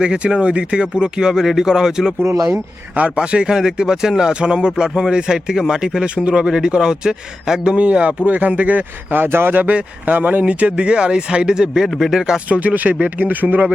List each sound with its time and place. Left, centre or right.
0.0 s speech: centre
3.2 s speech: centre
12.5 s speech: right